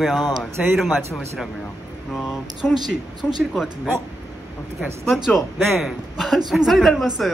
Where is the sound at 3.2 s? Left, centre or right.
Right.